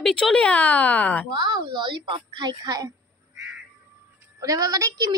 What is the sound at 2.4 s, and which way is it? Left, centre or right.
Speech, right.